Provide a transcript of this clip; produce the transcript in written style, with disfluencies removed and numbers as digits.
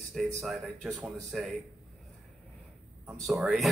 Stateside, I just want to say, I'm sorry.